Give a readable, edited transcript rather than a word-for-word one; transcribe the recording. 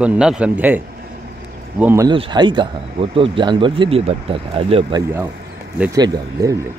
न समझे वो मनुष्य है ही कहाँ, वो तो जानवर से भी बदतर है। अरे भाई आओ, लेते जाओ, ले ले।